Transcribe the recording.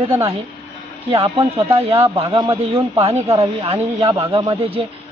निवेदन आहे की आपण स्वतः या भागामध्ये येऊन पाहणी करावी आणि या भागामध्ये जे.